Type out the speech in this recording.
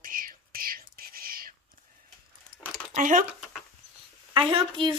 I hope you